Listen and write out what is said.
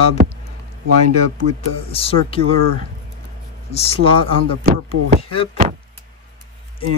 Lined up with the circular slot on the purple hip.